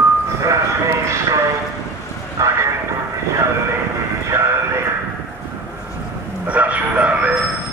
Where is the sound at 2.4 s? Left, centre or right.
Right.